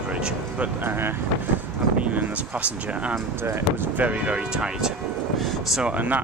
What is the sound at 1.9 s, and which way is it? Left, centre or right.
Speech, right.